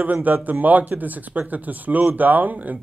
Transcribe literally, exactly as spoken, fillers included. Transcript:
Given that the market is expected to slow down in